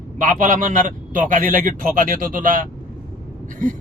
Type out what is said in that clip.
बापाला म्हणणार धोका दिला की ठोका देतो तुला.